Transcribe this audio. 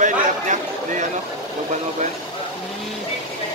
Ni ano, Mobile Mobile.